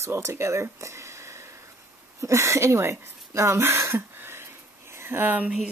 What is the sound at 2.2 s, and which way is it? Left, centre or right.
Throat clearing, right.